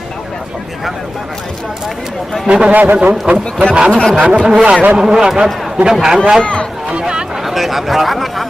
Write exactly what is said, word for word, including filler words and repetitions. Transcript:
มีประชาชนคำถามมีคำถามครับท่านผู้ว่าครับท่านผู้ว่าครับมีคำถามครับ ถามเลยถามเลย